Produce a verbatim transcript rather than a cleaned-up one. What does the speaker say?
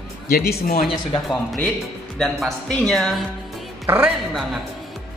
Jadi semuanya sudah komplit dan pastinya keren banget.